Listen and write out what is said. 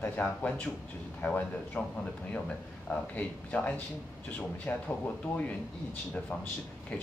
大家关注就是台湾的状况的朋友们，可以比较安心，就是我们现在透过多元异质的方式，可以。